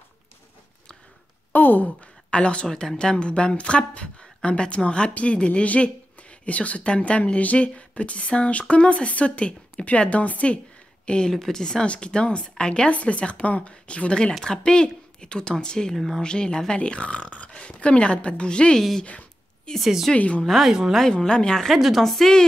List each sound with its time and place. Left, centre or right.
1.5 s a sound: left
2.3 s speech: left
11.1 s speech: left
11.8 s speech: left
12.9 s a woman's voice: left
19.8 s speech: centre
20.2 s speech: left
20.4 s speech: centre
21.1 s speech: left
21.6 s speech: centre